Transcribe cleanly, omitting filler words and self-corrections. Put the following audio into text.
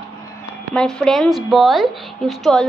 My friend's ball used to always